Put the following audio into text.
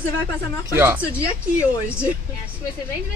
Você vai passar a maior parte do seu dia aqui hoje. Acho que vai ser bem.